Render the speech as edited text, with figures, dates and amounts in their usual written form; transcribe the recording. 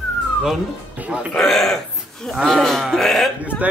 Round. Ah, this time.